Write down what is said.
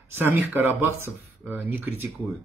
Самих карабахцев не критикуют.